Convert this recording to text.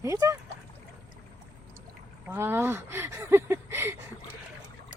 দেখেছ? বাহ।